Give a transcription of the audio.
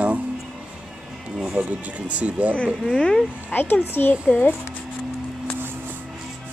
I don't know how good you can see that, but I can see it good.